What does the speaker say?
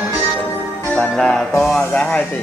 Bản là to giá 2 tỷ.